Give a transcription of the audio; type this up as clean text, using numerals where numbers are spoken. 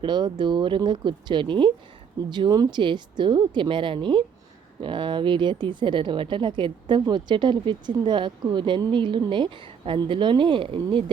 ఎక్కడో దూరంగా కూర్చొని జూమ్ చేస్తూ కెమెరాని వీడియో తీశారనమాట. నాకు ఎంత ముచ్చట అనిపించిందో. ఆ కూనన్ని నీళ్ళు ఉన్నాయి, అందులోనే ఎన్ని.